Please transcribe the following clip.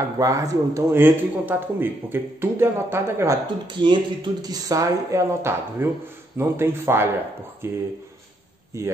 Aguarde ou então entre em contato comigo, porque tudo é anotado, é gravado. Tudo que entra e tudo que sai é anotado, viu? Não tem falha, porque... E